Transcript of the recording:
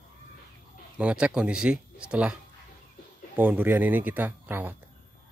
Mengecek kondisi setelah pohon durian ini kita rawat.